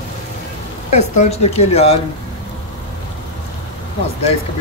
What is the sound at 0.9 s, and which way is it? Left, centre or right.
Speech, left.